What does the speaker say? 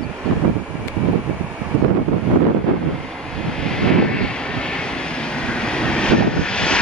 (no speech)